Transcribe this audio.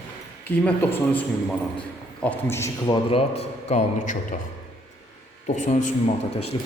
Qiymət 93 min manat. 62 kvadrat, qanuni iki otaq. 93 min manata təklif.